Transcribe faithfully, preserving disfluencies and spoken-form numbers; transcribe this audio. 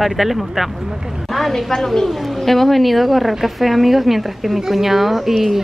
Ahorita les mostramos. Ah, no hay palomitas. Hemos venido a agarrar café, amigos, mientras que mi cuñado y